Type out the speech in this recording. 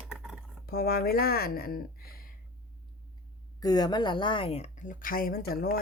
เพราะว่าเวลาอันเกลือมันละลายเนี่ย ไข่มันจะลอย